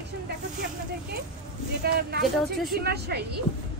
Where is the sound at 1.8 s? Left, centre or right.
Right.